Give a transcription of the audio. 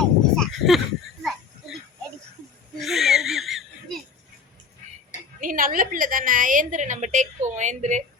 நீ நல்ல பிள்ளை தானே, ஏந்திரு, நம்ம டேக் போவோம், ஏந்திரு.